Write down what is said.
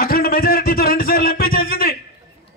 అఖండ మెజారిటీతో 2 సార్లు ఎంపీ చేసింది.